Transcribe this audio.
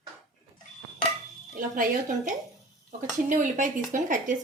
ఇలా ఫ్రై అవుతుంటే ఒక చిన్న ఉల్లిపాయ తీసుకొని కట్ చేసి.